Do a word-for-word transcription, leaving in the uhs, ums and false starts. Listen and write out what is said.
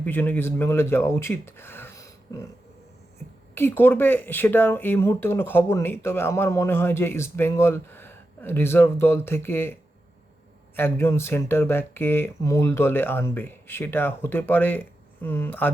পিছনে কি ইস্টবেঙ্গলে যাওয়া উচিত? কি করবে সেটা এই মুহূর্তে কোনো খবর নেই। তবে আমার মনে হয় যে ইস্টবেঙ্গল রিজার্ভ দল থেকে একজন সেন্টার ব্যাককে মূল দলে আনবে। সেটা হতে পারে।